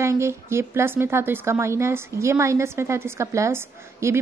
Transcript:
जाएंगे, ये प्लस में था तो इसका माइनस, ये माइनस में था तो इसका प्लस, ये भी।